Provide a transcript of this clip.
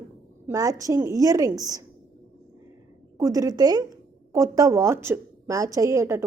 Matching ear rings, కుదిరితే కొత్త watch match అయ్యేటట్టు.